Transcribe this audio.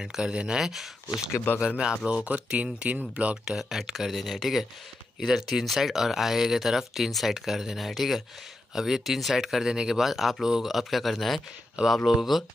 कर देना है। उसके बगल में आप लोगों को 3-3 ब्लॉक ऐड कर देना है, ठीक है। इधर 3 साइड और आगे की तरफ 3 साइड कर देना है, ठीक है। अब ये 3 साइड कर देने के बाद आप लोगों को अब क्या करना है, अब आप लोगों को।